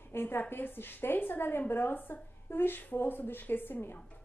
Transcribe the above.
entre a persistência da lembrança e o esforço do esquecimento.